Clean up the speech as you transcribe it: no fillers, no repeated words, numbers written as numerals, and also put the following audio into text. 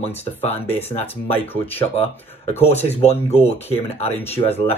Amongst the fan base, and that's Michael Chopper. Of course, his one goal came in Alan Shearer's last